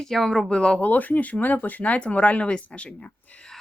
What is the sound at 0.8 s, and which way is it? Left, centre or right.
Speech, left.